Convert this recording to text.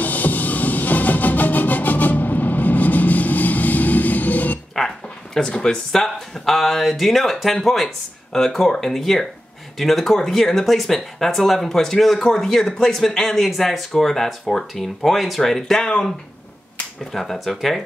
All right, that's a good place to stop. Do you know it? 10 points. The corps and the year. Do you know the corps, the year, and the placement? That's 11 points. Do you know the corps, the year, the placement, and the exact score? That's 14 points. Write it down. If not, that's okay.